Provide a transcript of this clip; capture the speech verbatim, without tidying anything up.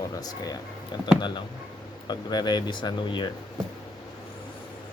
Oras, kaya ganito na lang pagre-ready sa New Year.